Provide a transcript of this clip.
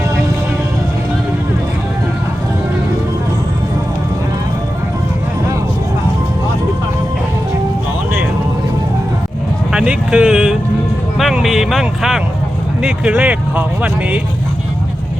ร้อนดิ อันนี้คือ มั่งมีมั่งคั่ง นี่คือเลขของวันนี้